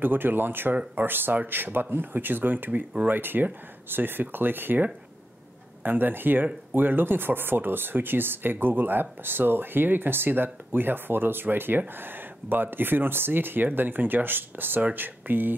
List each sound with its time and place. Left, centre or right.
0.0 s speech: right
5.9 s speech: right